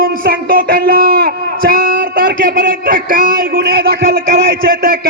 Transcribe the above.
सांगतो त्यांना, 4 तारखेपर्यंत काय गुन्हे दाखल करायचे ते.